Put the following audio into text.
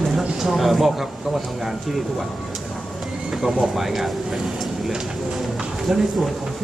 รับผิดชอบ มอบครับก็มาทำงานที่นี่ทุกวันนะครับแล้วก็มอบหมายงานไปเรื่อยๆ แล้วในส่วนของ